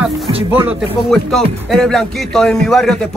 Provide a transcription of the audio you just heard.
Chibolo, te pongo stop, eres blanquito, en mi barrio te pongo.